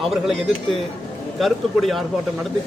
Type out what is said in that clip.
அவர்களை எதிர்த்து கருப்பு கொடி ஆர்ப்பாட்டம் நடத்தி.